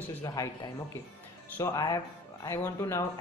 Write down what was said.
This is the high time. Okay, so I want to now